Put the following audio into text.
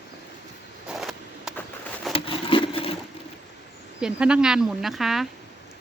เปลี่ยนพนักงานหมุนนะคะ